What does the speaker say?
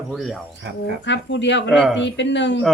ผู้เดียว ครับ โอ้ครับผู้เดียวก็เลยตีเป็นหนึ่ง